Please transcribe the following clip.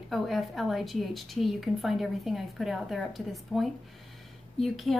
OFLIGHT. You can find everything I've put out there up to this point. You can